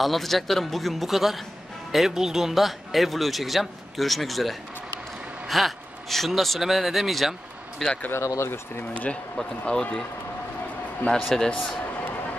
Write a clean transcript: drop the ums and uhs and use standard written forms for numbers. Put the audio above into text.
Anlatacaklarım bugün bu kadar. Ev bulduğumda ev vlogu çekeceğim. Görüşmek üzere. Ha, şunu da söylemeden edemeyeceğim. Bir dakika, bir arabaları göstereyim önce. Bakın Audi, Mercedes.